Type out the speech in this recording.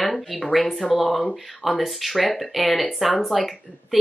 He brings him along on this trip, and it sounds like